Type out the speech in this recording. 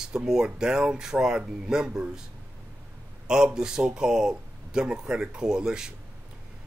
The more downtrodden members of the so-called Democratic coalition.